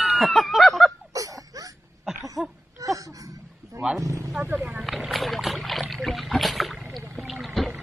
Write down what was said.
完了。到这边来，这边，这边，这边，慢慢来。